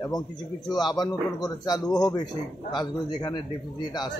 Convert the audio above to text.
এবং কিছু কিছু আবার নতুন করে চালু হবে সেই কাজগুলো যেখানে ডেফিসিট আছে।